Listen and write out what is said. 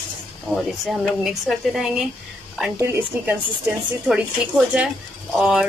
और इसे हम लोग मिक्स करते रहेंगे अंटिल इसकी कंसिस्टेंसी थोड़ी ठीक हो जाए और।